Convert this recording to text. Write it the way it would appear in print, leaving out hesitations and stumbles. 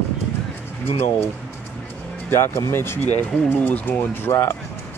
You know, documentary that Hulu is going to drop.